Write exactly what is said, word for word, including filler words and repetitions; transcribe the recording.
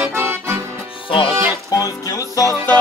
Só depois que o sol.